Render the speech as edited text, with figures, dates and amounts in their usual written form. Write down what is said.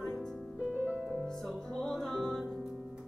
So hold on.